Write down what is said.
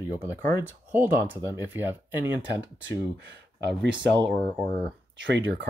You open the cards, hold on to them if you have any intent to resell or trade your card.